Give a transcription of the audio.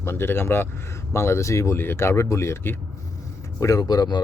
মানে যেটাকে আমরা বাংলাদেশে বলি কার্পেট বলি আর কি, ওইটার উপর আপনার।